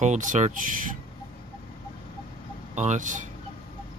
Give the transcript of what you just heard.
Code search on it.